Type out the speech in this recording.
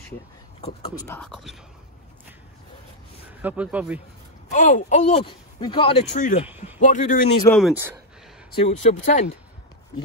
Shit. Comes back, comes back. Help us, Bobby. Oh, look! We've got an intruder. What do we do in these moments? So pretend.